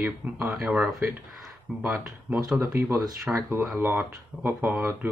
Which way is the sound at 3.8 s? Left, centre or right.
Right.